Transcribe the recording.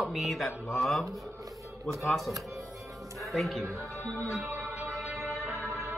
Me that love was possible. Thank you.